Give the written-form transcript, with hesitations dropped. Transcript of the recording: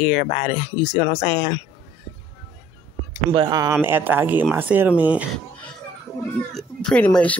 Everybody. You see what I'm saying? But after I get my settlement, pretty much.